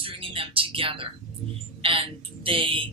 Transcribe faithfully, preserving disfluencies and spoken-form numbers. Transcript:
Stringing them together, and they.